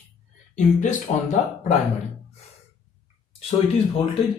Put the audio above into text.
impressed on the primary. So it is voltage.